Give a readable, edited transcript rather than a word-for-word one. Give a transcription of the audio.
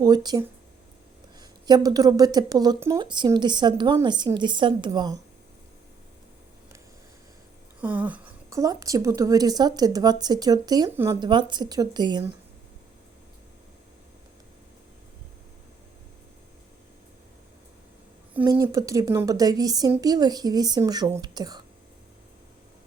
Роботі. Я буду робити полотно 72 на 72. Клапті буду вирізати 21 на 21. Мені потрібно буде 8 білих і 8 жовтих.